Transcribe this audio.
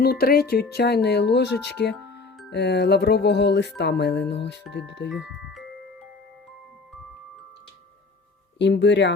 1/3 чайної ложечки лаврового листа меленого сюди додаю. Імбиря.